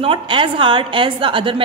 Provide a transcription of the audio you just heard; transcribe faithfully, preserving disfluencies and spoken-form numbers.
Not as hard as the other.